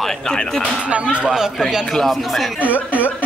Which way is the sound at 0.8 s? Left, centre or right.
Right.